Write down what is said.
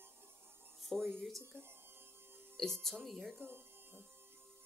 4 years ago? It's 20 years ago.